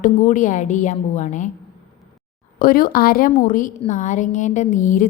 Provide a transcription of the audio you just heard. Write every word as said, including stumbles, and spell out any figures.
കൂടി ആഡ് ചെയ്യാൻ പോവുകയാണേ. ഒരു അരമുറി നാരങ്ങേന്റെ നീര്.